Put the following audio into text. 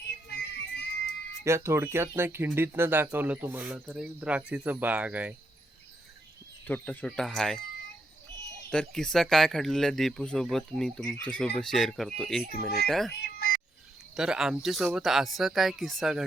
या थोडक्यात ना खिंडीतनं दाखवलं तुम्हाला, तर एक द्राक्षीचं बाग आहे, छोटा छोटा हाय. तर किस्सा काय घडलेला दीपूसोबत मी तुमच्यासोबत शेअर करतो, एक मिनिट हा. तर आमच्यासोबत असं काय किस्सा घडला.